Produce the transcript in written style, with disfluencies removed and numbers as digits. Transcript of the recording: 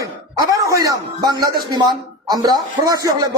আবারও কইরাম, বাংলাদেশ বিমান আমরা প্রবাসী অকলে।